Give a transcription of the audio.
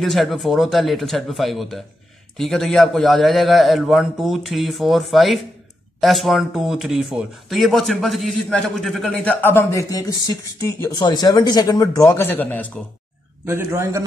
Side पे 4 होता है, लेटरल साइड पे 5 होता है, ठीक है। तो ये आपको याद रह जाएगा, L1 2 3 4 5 S1 2 3 4। तो ये बहुत सिंपल सी चीज थी, इसमें ऐसा कुछ डिफिकल्ट नहीं था। अब हम देखते हैं कि 70 सेकंड में ड्रॉ कैसे करना है इसको। तो ड्राइंग करना।